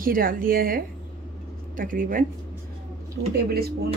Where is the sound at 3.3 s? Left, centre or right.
Right.